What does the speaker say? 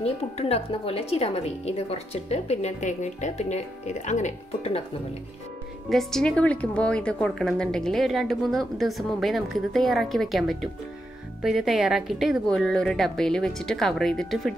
ഇനി പുട്ടുണ്ടാക്കുന്ന പോലെ ചെയ്താൽ മതി. ഇത് കുറച്ചിട്ട് പിന്നെ തേങ്ങയിട്ട് പിന്നെ ഇത് അങ്ങനെ പുട്ടുണ്ടാക്കുന്ന പോലെ. ഗസ്റ്റിനൊക്കെ വിളിക്കുമ്പോൾ ഇത് കൊടുക്കണമെന്നുണ്ടെങ്കിൽ ഒരു 2-3 ദിവസം മുമ്പേ നമുക്കിത് തയ്യാറാക്കി വെക്കാൻ പറ്റും. അപ്പോൾ ഇത് തയ്യാറാക്കിയിട്ട് ഇതുപോലുള്ളൊരു ഡബ്ബയിൽ വെച്ചിട്ട് കവർ ചെയ്തിട്ട്.